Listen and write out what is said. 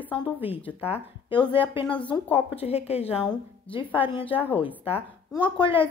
Do vídeo, tá? Eu usei apenas um copo de requeijão de farinha de arroz, tá? Uma colher.